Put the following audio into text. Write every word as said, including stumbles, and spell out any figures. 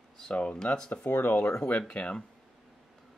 So that's the four dollar webcam.